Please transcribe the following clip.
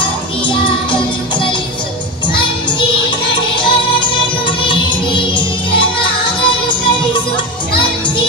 ಕಲಿಸು, ಅಜ್ಜಿ ನಡೆವರ ನಡುವೆ ಧೀರನಾಗಲು ಕಲಿಸು, ಅಜ್ಜಿ.